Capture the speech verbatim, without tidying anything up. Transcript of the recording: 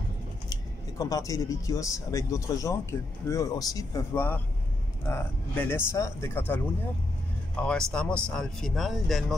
Et compartir les vidéos avec d'autres gens qui eux aussi peuvent voir la belleza de Cataluña. Ahora estamos al final del.